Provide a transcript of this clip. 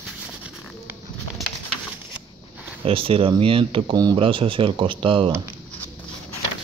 Estiramiento con un brazo hacia el costado.